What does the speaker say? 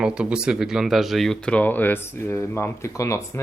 Autobusy wygląda, że jutro mam tylko nocny.